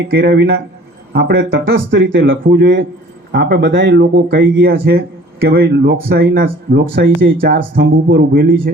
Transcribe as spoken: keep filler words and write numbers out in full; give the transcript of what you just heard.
કર્યા વિના આપણે તટસ્થ રીતે લખવું જોઈએ. આપણે બધાય લોકો કહી ગયા છે કે ભાઈ, લોકશાહીના લોકશાહી છે એ ચાર સ્તંભ ઉપર ઊભેલી છે.